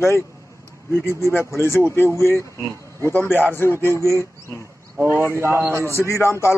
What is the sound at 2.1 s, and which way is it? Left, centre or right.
Speech, left.